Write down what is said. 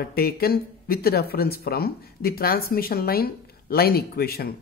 Taken with reference from the transmission line equation.